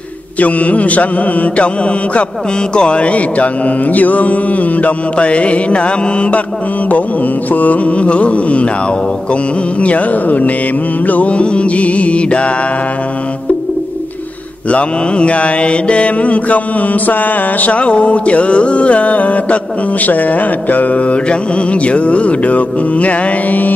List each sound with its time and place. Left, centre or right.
0.4 s mantra: left
7.5 s mantra: left
11.3 s mantra: left
14.7 s mantra: left